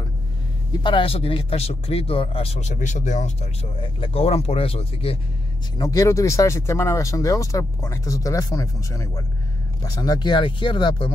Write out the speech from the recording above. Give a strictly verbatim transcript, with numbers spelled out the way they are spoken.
Y para eso tiene que estar suscrito a sus servicios de OnStar. So, eh, le cobran por eso. Así que si no quiere utilizar el sistema de navegación de OnStar, conecte su teléfono y funciona igual. Pasando aquí a la izquierda podemos